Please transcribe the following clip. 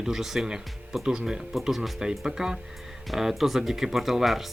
Дуже сильних потужностей ПК, то завдяки Portalverse.